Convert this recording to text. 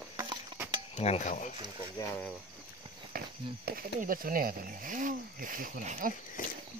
งานเขา กินกอกยาไหมวะ ก็มีเบิดซุแนวตัวนี้ โอ้ เห็ดคือคน เอ้า